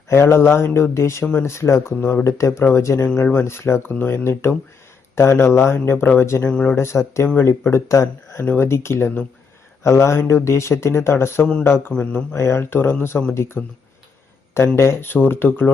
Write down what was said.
അയാൾ അള്ളാഹുവിന്റെ ഉദ്ദേശം മനസ്സിലാക്കുന്നു, അവിടുത്തെ പ്രവചനങ്ങൾ മനസ്സിലാക്കുന്നു. എന്നിട്ടും താൻ അള്ളാഹുവിന്റെ പ്രവചനങ്ങളുടെ സത്യം വെളിപ്പെടുത്താൻ അനുവദിക്കില്ലെന്നും അള്ളാഹുവിന്റെ ഉദ്ദേശത്തിന് തടസ്സമുണ്ടാക്കുമെന്നും അയാൾ തുറന്നു സമ്മതിക്കുന്നു. തന്റെ സുഹൃത്തുക്കളോട്.